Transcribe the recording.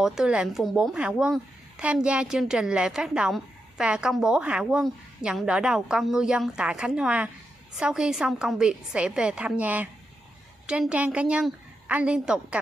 Bộ Tư lệnh Vùng 4 Hải quân tham gia chương trình lễ phát động và công bố Hải quân nhận đỡ đầu con ngư dân tại Khánh Hòa. Sau khi xong công việc sẽ về thăm nhà. Trên trang cá nhân, anh liên tục cập.